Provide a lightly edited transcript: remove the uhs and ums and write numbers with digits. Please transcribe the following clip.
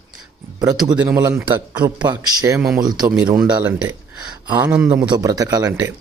బ్రతుకు దినములంతా కృప క్షేమములతో మీరు ఉండాలంటే, ఆనందముతో బ్రతకాలంటే.